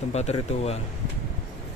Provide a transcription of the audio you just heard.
Tempat ritual.